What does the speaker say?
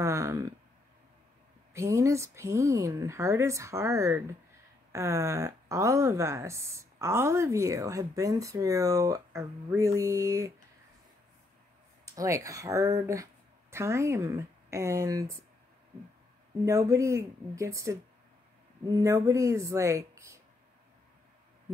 Pain is pain. Hard is hard. All of us, all of you have been through a really like hard time, and nobody's like